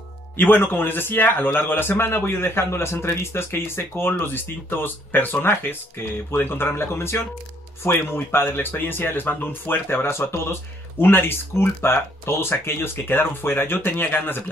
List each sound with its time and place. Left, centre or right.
0.4 s a man's voice: left